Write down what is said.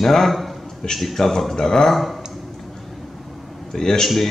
יש לי קו הגדרה ויש לי.